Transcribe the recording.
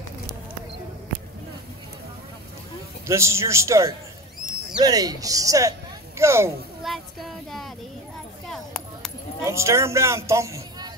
This is your start. Ready, set, go. Let's go, Daddy. Let's go. Don't stare them down, thump 'em.